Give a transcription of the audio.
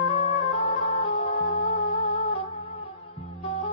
(no speech)